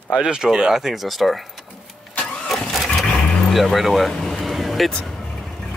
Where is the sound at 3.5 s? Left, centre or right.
Centre.